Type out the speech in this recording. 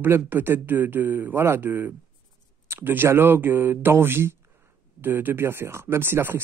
Peut-être voilà, de dialogue, d'envie de bien faire. Même si l'Afrique